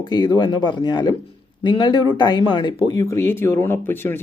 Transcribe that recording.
ചെയ്തു എന്ന് പറഞ്ഞാലും നിങ്ങളുടെ ഒരു ടൈമാണ് ഇപ്പോൾ. You create your own opportunity.